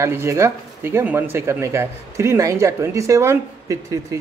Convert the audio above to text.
लीजिएगा, ठीक है, मन से करने का है। 3 9 जा 27, फिर 3 3।